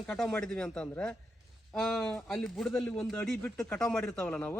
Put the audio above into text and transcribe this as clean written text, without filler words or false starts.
ಕಟಾವ್ ಮಾಡಿದ್ವಿ ಅಂತಂದ್ರೆ ಅಲ್ಲಿ ಬುಡದಲ್ಲಿ ಒಂದು ಅಡಿ ಬಿಟ್ಟು ಕಟಾವ್ ಮಾಡಿರ್ತಾವಲ್ಲ ನಾವು.